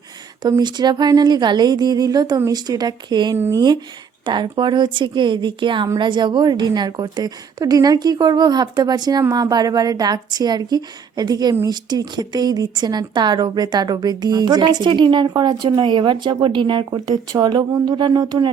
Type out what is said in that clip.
তো মিষ্টিটা ফাইনালি গালেই দিয়ে দিল। তো মিষ্টিটা খেয়ে নিয়ে তারপর হচ্ছে কি এদিকে আমরা যাব ডিনার করতে। তো ডিনার কি করব ভাবতে পারছি না, মা বারে বারে ডাকছে আর কি। এদিকে মিষ্টি খেতেই দিচ্ছে না, তার ওপরে তার ওপরে দিয়েই তো ডাকছে ডিনার করার জন্য। এবার যাব ডিনার করতে। চলো বন্ধুরা, নতুন।